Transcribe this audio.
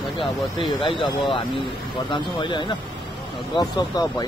अब त्यही हो गाइज, अब हामी घर जान्छौँ अहिले होइन। गफसप त भइ।